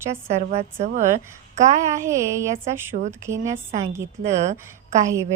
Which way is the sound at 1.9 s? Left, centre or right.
Centre.